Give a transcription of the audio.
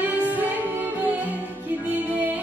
Sevmek dile.